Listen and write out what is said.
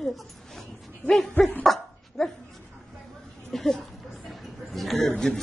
Riff, riff, riff. It's good to give you.